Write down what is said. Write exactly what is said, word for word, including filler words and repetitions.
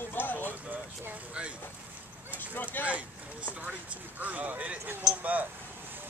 Pulled it back. Yeah. Hey, Struck out. Hey, you're starting too early. Oh, he, he pulled back.